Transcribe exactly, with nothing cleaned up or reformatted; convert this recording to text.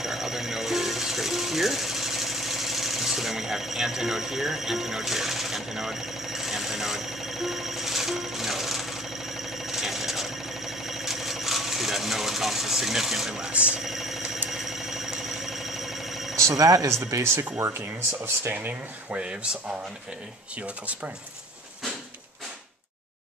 Our other node is right here. And so then we have antinode here, antinode here, antinode, antinode, node, antinode. See, that node bounces significantly less. So that is the basic workings of standing waves on a helical spring.